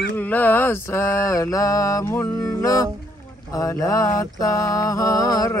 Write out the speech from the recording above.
സലാമുല്ലാ അലാ താഹ.